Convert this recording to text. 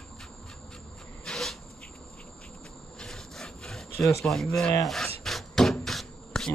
Just like that.